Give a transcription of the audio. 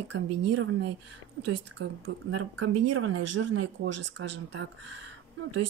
Комбинированной, ну, то есть как бы комбинированной жирной кожи, скажем так. Ну, то есть.